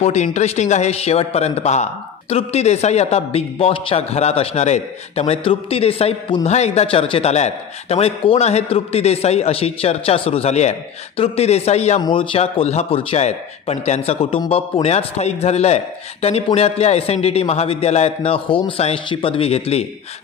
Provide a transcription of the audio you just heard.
Report interesting आहे, शेवटपर्यंत पहा. तृप्ती देसाई आता बिग बॉसच्या घरात असणार आहेत, त्यामुळे तृप्ती देसाई पुन्हा एकदा चर्चेत आल्या आहेत. त्यामुळे कोण आहे तृप्ती देसाई अशी चर्चा सुरू झाली आहे. तृप्ती देसाई या मूळच्या कोल्हापूरच्या आहेत, पण त्यांचं कुटुंब पुण्यात स्थायिक झालेलं आहे. त्यांनी पुण्यातल्या SNDT महाविद्यालयातनं होम सायन्सची पदवी घेतली.